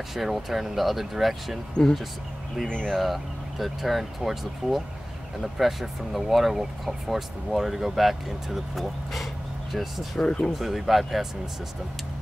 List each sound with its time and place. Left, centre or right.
0.1 s speech: centre
2.8 s speech: centre
10.2 s speech: left
10.6 s speech: centre